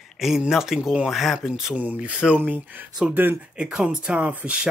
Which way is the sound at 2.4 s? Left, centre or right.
Right.